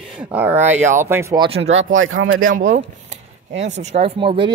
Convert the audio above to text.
All right, y'all. Thanks for watching. Drop a like, comment down below, and subscribe for more videos.